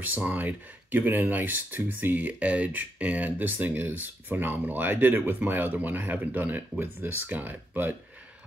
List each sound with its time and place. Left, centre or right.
0.1 s speech: centre